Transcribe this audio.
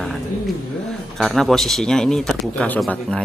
Karena posisinya ini terbuka sobat. Nah,